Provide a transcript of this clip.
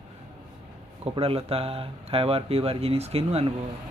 କପଡ଼ା ଲତା, ଖାଇବାର୍ ପିଇବାର୍ ଜିନିଷ୍ କେନୁ ଆନବ?